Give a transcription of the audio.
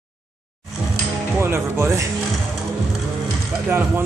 Morning everybody. Back down at one.